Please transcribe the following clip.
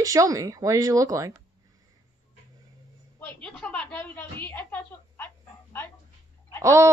Show me. What does it look like? Wait, you're talking about WWE? I thought you. I Oh.